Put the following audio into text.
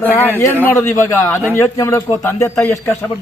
ಏನ್ ಮಾಡೋದು ಇವಾಗ? ಅದನ್ನ ಯೋಚನೆ ಮಾಡಬೇಕು. ತಂದೆ ತಾಯಿ ಎಷ್ಟು ಕಷ್ಟಪಟ್ಟು.